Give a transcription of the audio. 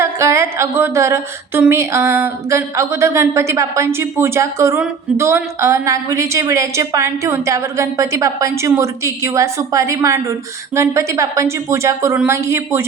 सगळ्यात अगोदर तुम्ही अगोदर गणपती बाप्पांची पूजा करून दोन नागवेलीचे विड्याचे पान ठेवून त्यावर गणपती बाप्पांची मूर्ती किंवा सुपारी मांडून गणपती बाप्पांची पूजा करून मग ही पूजा.